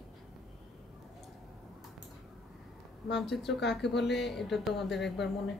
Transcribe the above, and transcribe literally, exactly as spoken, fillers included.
মানচিত্র কাকে বলে এটা তোমাদের একবার মনে।